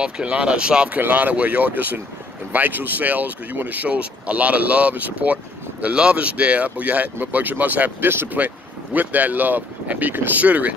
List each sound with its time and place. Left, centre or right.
0.0 s speech: centre
0.9 s speech: right